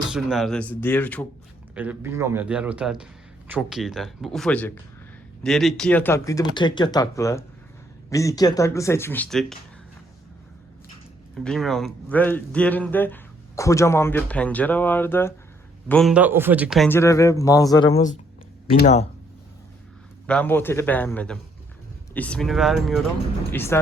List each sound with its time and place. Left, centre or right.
0.1 s speech: centre
11.3 s speech: centre
20.2 s speech: centre